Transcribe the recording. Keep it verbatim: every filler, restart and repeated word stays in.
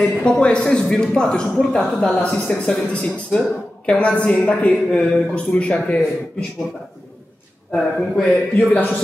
Pop O S è sviluppato e supportato dalla System settantasei, che è un'azienda che eh, costruisce anche P C portatili. Eh, comunque io vi lascio